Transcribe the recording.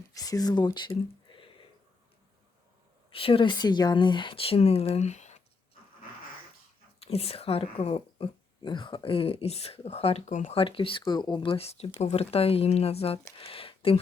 Всі злочини, що росіяни чинили із Харковом, Харківською областю, повертаю їм назад. Тим,